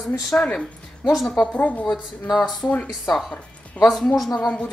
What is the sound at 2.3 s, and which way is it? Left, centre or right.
Speech, centre.